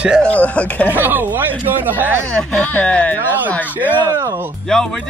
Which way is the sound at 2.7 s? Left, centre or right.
Left.